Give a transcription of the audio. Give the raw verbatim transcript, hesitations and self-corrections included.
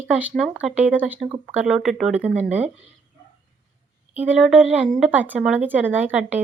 ഈ കഷ്ണം കട്ട് ചെയ്ത കഷ്ണം കുക്കറിലോട്ട് ഇട്ട് കൊടുക്കുന്നുണ്ട്. ഇതിലോട്ടൊരു രണ്ട് പച്ചമുളക് ചെറുതായി കട്ട് ചെയ്ത്.